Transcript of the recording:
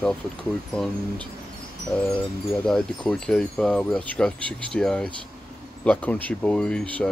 Telford Koi Pond, we had Aid the Koi Keeper, we had Scratch 68, Black Country Boys.